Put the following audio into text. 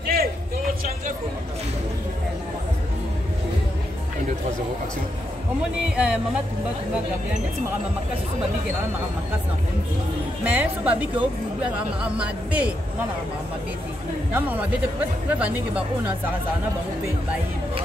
1 2 3 0 action. Omoni mama Tumba Tumba Gabriel, ndeti makambo makasi so babikelaka makambo makasi na konzi, mais so babike obubu azala makambo mabe, nga makambo mabe te, na makambo mabe te. Preuve andenge baoyo nazalazala na bango mpe bayebi.